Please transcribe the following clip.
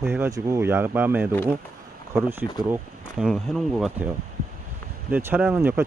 해가지고 야밤에도 걸을 수 있도록 해놓은 것 같아요. 근데 차량은 여기까지.